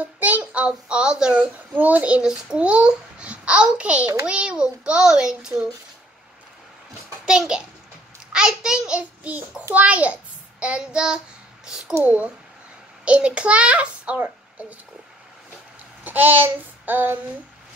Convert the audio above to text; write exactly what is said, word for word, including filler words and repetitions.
Think of all the rules in the school. Okay, we will going to think it. I think it's be quiet in the school, in the class or in the school. And um.